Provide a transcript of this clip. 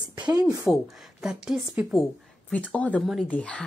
Painful that these people, with all the money they have,